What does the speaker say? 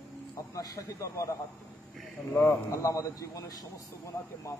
আপনার শাহী দরবারে হাত তুলি। আল্লাহ আমাদের জীবনের সমস্ত গুনাহকে মাফ।